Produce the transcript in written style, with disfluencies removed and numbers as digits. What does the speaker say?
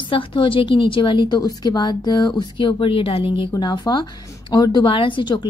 सख्त हो जाएगी नीचे वाली तो उसके बाद उसके ऊपर ये डालेंगे कुनाफा और दोबारा से चॉकलेट।